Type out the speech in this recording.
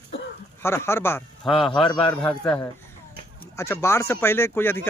हर बार? हाँ, हर बार भागता है। अच्छा, बाढ़ से पहले कोई अधिकारी?